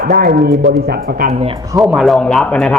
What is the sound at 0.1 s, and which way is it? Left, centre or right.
Speech, right.